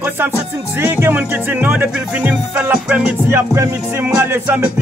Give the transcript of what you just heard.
Konsa m santi m di, gen moun ki di non depi l vini m fè l aprè midi, aprè midi m rale zam epi.